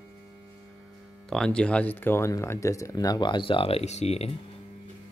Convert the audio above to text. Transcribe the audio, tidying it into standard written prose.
طبعا الجهاز يتكون من 4 أجزاء رئيسية.